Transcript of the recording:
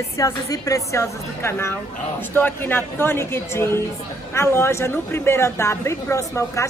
Preciosas e preciosos do canal, estou aqui na Tonic Jeans, a loja no primeiro andar, bem próximo ao Caixa.